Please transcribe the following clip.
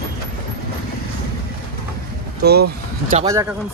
তো যাওয়া যাক এখন।